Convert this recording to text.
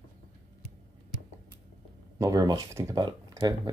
Not very much if you think about it, okay?